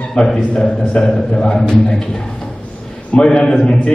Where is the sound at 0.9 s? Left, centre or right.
Left.